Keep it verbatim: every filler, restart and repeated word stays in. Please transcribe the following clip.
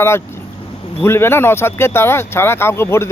তারা ভুলবে না, নওশাদকে তারা ছাড়া কাউকে ভোট।